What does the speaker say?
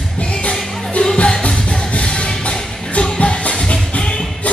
Too much. Too much.